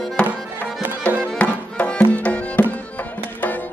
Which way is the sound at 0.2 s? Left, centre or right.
Centre.